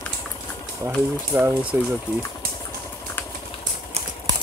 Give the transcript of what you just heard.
Para registrar vocês aqui.